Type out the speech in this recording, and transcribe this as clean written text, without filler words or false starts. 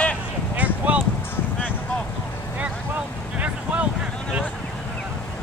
Eric 12. Eric 12. Eric 12.